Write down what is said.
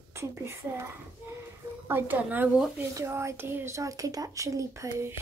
To be fair, I don't know what video ideas I could actually post.